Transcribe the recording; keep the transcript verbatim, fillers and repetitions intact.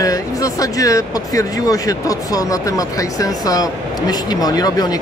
I w zasadzie potwierdziło się to, co na temat Hisense'a myślimy. Oni robią.